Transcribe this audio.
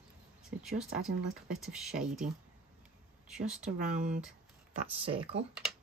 So just adding a little bit of shading just around that circle.